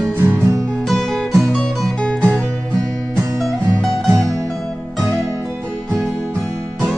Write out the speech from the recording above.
(no speech)